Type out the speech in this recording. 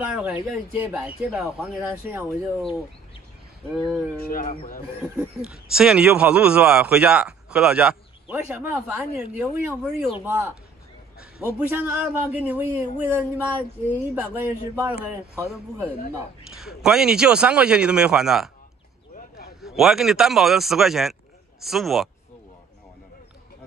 80块，要借100，借100我还给他，剩下我就，剩下你就跑路是吧？回家，回老家。我想办法还你，你微信不是有吗？我不像那二八给你微信，为了你妈100块钱是80块钱，跑都不可能吧？关键你借我3块钱你都没还呢，我还给你担保了10块钱，15。 15，那完蛋了。